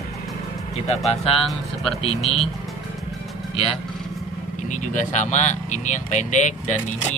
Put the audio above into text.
Kita pasang seperti ini ya. Ini juga sama, ini yang pendek dan ini